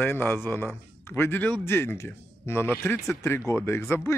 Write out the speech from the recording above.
И названа. Выделил деньги, но на 33 года их забыли.